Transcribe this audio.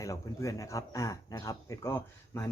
เหล่าเพื่อนๆนะครับนะครับเพชรก็มา